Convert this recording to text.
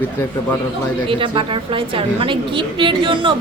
ভিতরে একটা বাটারফ্লাই এটা দেখাচ্ছি। বাটারফ্লাই চার্ম, মানে গিফটের জন্য।